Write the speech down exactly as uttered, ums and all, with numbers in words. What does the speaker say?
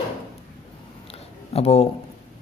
അപ്പോൾ.